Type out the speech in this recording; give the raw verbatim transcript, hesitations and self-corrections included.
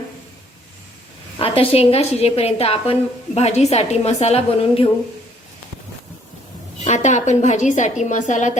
आता शेंगा शिजेपर्यंत आपण भाजीसाठी मसाला बनवून घेऊ. आता आपण भाजीसाठी मसाला.